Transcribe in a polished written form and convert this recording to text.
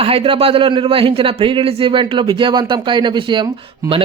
హైదరాబాద్లో నిర్వహించిన pre release ఈవెంట్లో విజయవంతం అయిన విషయం మన.